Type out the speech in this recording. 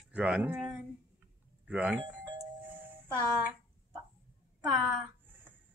人。人。人。八。八。